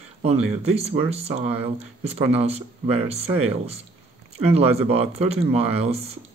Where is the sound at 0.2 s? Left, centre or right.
Right.